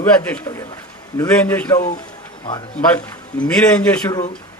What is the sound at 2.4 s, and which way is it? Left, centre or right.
Speech, centre.